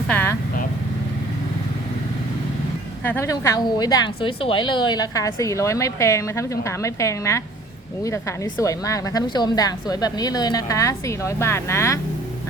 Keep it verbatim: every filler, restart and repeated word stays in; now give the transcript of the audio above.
ค่ะ ครับ ค่ะท่านผู้ชมค่ะโอ้โหด่างสวยๆเลยราคา สี่ร้อย ไม่แพงนะคะท่านผู้ชมค่ะไม่แพงนะอุ้ยราคานี้สวยมากนะคะท่านผู้ชมด่างสวยแบบนี้เลยนะคะ สี่ร้อย บาทนะ